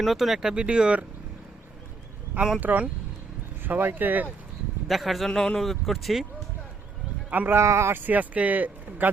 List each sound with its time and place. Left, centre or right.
0.0 s speech: centre
2.6 s speech: right
4.9 s speech: centre
7.3 s speech: right
7.5 s speech: right
8.0 s speech: right